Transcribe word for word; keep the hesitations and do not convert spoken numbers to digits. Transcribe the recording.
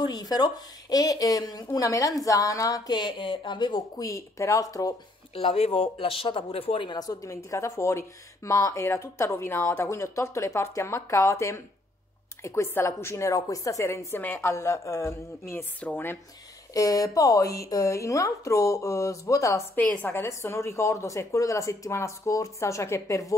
Frigorifero e ehm, una melanzana che eh, avevo qui, peraltro l'avevo lasciata pure fuori, me la sono dimenticata fuori, ma era tutta rovinata, quindi ho tolto le parti ammaccate e questa la cucinerò questa sera insieme al ehm, minestrone. Eh, poi eh, in un altro eh, svuota la spesa, che adesso non ricordo se è quello della settimana scorsa, cioè che per voi.